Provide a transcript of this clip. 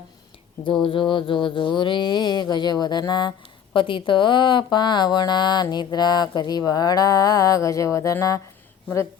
जो जो जो जो रे गजवदना, पतित पावना, निद्रा करी बाळा गजवदना.